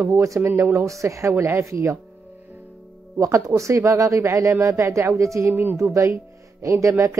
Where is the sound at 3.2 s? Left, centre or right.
Right.